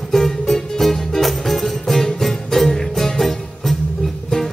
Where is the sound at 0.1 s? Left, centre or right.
Centre.